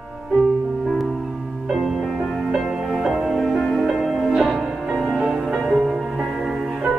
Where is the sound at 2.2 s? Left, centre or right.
Centre.